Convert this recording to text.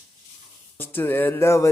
എല്ലാവരും.